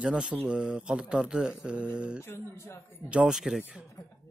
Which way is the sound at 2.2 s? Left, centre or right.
Left.